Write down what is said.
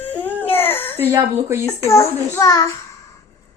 Ти яблуко їсти будеш?